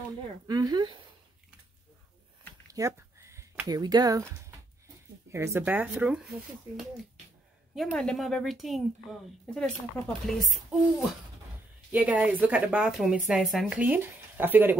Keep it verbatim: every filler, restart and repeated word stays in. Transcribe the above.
Down there. Mm-hmm. Yep. Here we go. Here's the bathroom. Yeah, man, them have everything. It's a proper place. Ooh. Yeah, guys, look at the bathroom. It's nice and clean. I figured it.